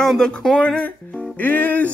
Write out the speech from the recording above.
The corner is